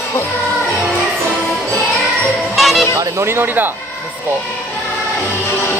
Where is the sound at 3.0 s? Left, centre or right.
Right.